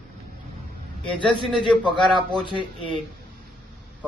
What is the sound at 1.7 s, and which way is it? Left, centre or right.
Speech, centre.